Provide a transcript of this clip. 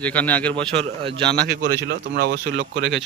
যেখানে আগের বছর জানাকে করেছিল, তোমরা অবশ্যই লক্ষ্য রেখেছো।